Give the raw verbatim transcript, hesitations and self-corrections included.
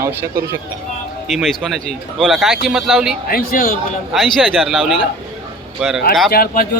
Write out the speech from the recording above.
अवश्य करू शकता. ही म्हैस कोणाची? बोला, काय किंमत लावली? ऐंशी हजार रुपये. ऐंशी हजार लावली का? बरं. का? चार पाच.